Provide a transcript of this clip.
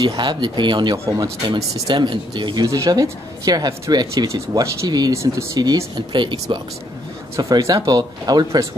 You have, depending on your home entertainment system and the usage of it. Here I have three activities: watch TV, listen to CDs, and play Xbox. So for example, I will press